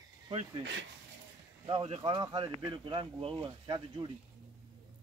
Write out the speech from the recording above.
پوه شوې؟ دا خو د قانون خلک د بالکل رنګ وه شاته جوړي.